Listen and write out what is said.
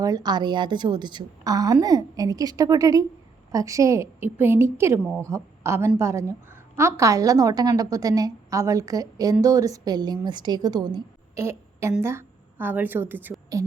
അവൾ അറിയാതെ ചോദിച്ചു. ആന്ന്, എനിക്കിഷ്ടപ്പെട്ടടി. പക്ഷേ ഇപ്പം എനിക്കൊരു മോഹം, അവൻ പറഞ്ഞു. ആ കള്ളനോട്ടം കണ്ടപ്പോൾ തന്നെ അവൾക്ക് എന്തോ ഒരു സ്പെല്ലിംഗ് മിസ്റ്റേക്ക് തോന്നി. എന്താ? അവൾ ചോദിച്ചു.